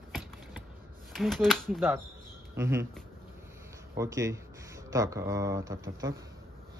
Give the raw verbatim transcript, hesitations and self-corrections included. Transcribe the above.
Ну, то есть, да. Угу. Окей. Так, а, так, так, так.